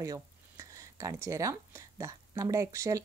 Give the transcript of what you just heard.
അറിയോ? കാണിച്ചു തരാം. ദാ നമ്മുടെ എഗ്ഷെൽ.